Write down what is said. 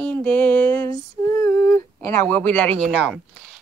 This, and I will be letting you know.